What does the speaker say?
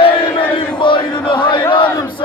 Eğmedim boynunu hayranım.